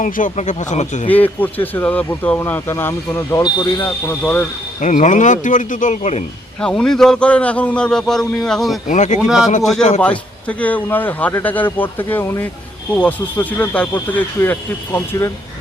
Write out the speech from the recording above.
অংশ আপনাকে ফাঁসানোর চেষ্টা কে করছে সে দাদা বলতে পারবো না, কারণ আমি কোনো দল করি না, কোনো দলের। মানে নরেন্দ্রনাথ তিওয়ারি তো দল করেন। হ্যাঁ, উনি দল করেন, এখন উনার ব্যাপার। উনি এখন ওনাকে কি ফাঁসানোর চেষ্টা 2022 থেকে উনার হার্ট অ্যাটাকের পর থেকে উনি খুব অসুস্থ ছিলেন, তারপর থেকে একটু অ্যাক্টিভ কম ছিলেন।